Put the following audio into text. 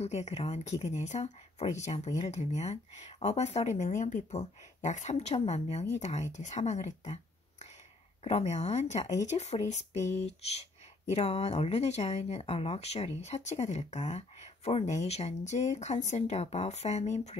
미국의 그런 기근에서 for example, 예를 들면 over 30 million people, 약 3천만 명이 died, 사망을 했다. 그러면 자, is free speech, 이런 언론의 자유는 a luxury, 사치가 될까? For nations concerned about famine.